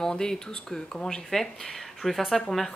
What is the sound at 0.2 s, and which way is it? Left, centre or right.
A woman's voice, centre.